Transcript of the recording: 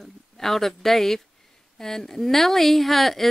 out of Dave. And Nellie